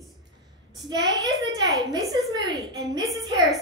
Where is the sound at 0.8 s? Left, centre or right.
Centre.